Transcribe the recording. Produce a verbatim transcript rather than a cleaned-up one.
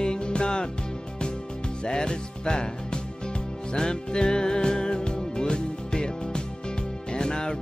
Not satisfied, something wouldn't fit, and I.